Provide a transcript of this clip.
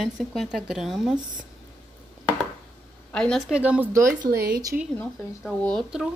150 gramas. Aí nós pegamos dois leites, não sei onde tá o outro.